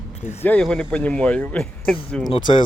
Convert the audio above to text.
Я його не розумію. Ну, це.